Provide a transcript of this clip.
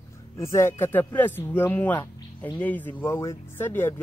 Nsɛ caterpillars wura mu a, ɛnyɛ easy because wei sɛdeɛ.